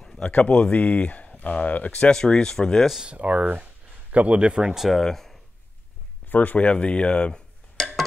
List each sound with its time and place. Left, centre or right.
0.0 s a sound: centre
0.3 s speech: left
2.0 s speech: centre
3.0 s speech: right
4.9 s speech: centre
6.2 s speech: left
6.7 s speech: left
7.7 s a sound: centre